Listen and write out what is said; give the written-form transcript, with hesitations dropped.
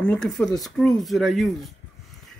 I'm looking for the screws that I used.